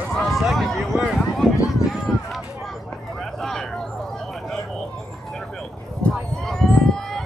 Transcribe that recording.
Second, be aware. Center field.